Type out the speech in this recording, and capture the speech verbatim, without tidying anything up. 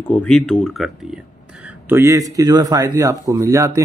को भी दूर करती है। तो ये इसके जो है फ़ायदे आपको मिल जाते हैं।